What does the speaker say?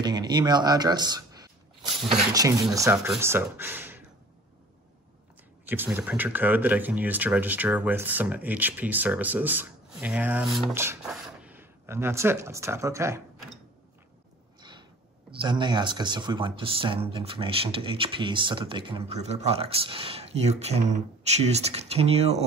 An email address. I'm going to be changing this after, so it gives me the printer code that I can use to register with some HP services. And that's it. Let's tap OK. Then they ask us if we want to send information to HP so that they can improve their products. You can choose to continue.